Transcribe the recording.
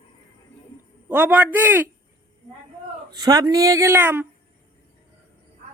ও বর্দি, সব নিয়ে গেলাম।